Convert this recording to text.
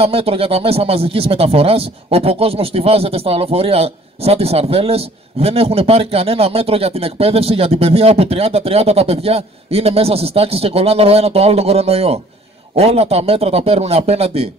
Μέτρο για τα μέσα μαζικής μεταφοράς, όπου ο κόσμος στιβάζεται στα λεωφορεία σαν τις σαρδέλες. Δεν έχουν πάρει κανένα μέτρο για την εκπαίδευση, για την παιδεία, όπου 30-30 τα παιδιά είναι μέσα στις τάξεις και κολλάνε ο ένα το άλλο τον κορονοϊό. Όλα τα μέτρα τα παίρνουν απέναντι.